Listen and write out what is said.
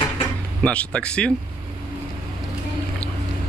Наше такси.